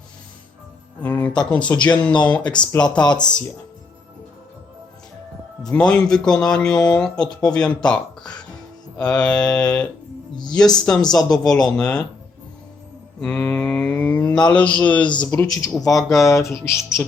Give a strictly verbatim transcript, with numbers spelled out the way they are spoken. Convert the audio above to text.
mm, taką codzienną eksploatację. W moim wykonaniu odpowiem tak. E, Jestem zadowolony. Mm, Należy zwrócić uwagę, iż w